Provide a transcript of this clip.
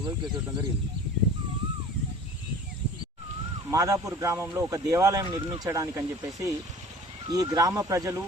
Case పెట్టడం జరిగింది. మాదాపూర్ గ్రామంలో ఒక దేవాలయం నిర్మించడానికి అని చెప్పేసి ఈ గ్రామ ప్రజలు,